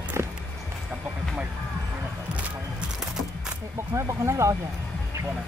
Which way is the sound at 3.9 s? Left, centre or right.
Right.